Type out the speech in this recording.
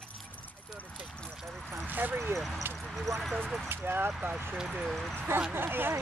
My daughter takes me up every time, every year. She said, you want to go? Yep, I sure do. It's fun.